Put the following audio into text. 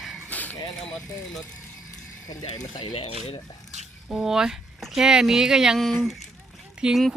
แม่เอามอเตอร์รถ คันใหญ่มาใส่แรงเลยเนี่ย โอ้ยแค่นี้ก็ยัง ทิ้ง